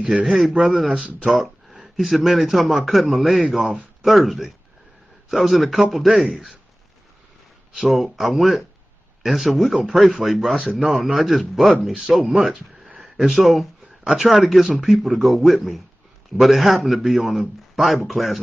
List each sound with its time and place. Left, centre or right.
0.0 s a man's voice: right
1.4 s a man's voice: centre
7.8 s speech: centre
10.5 s a man's voice: centre